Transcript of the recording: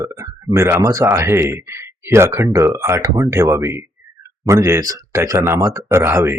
मी रामाचा आहे ही अखंड आठवण ठेवावी, म्हणजेच त्याच्या नामात राहावे.